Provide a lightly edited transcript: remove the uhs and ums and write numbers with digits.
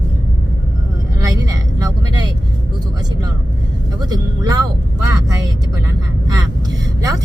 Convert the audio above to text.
อะไรนี่แหละ เราก็ไม่ได้ดูถูกอาชีพเราหรอกเราพูดถึงเล่าว่าใครอยากจะเปิดร้านอาหารแล้ว